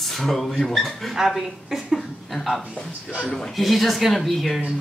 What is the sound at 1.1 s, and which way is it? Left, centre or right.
Speech, centre.